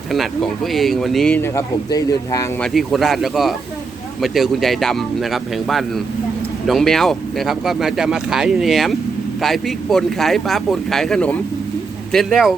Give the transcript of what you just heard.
ถนัดของตัวเองวันนี้นะครับ ผมได้เดินทางมาที่โคราชแล้วก็ มาเจอคุณยายดำนะครับ แห่งบ้าน หนองแมวนะครับ ก็มาจะมาขายแหนม ขายพริกป่นขายปลาป่นขายขนม เสร็จแล้ว